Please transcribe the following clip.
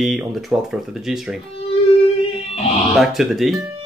on the 12th fret of the G string. Back to the D.